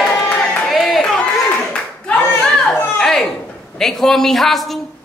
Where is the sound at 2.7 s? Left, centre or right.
Centre.